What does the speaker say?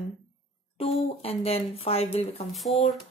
2, and then 5 will become 4.